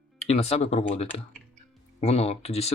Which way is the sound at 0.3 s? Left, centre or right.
Left.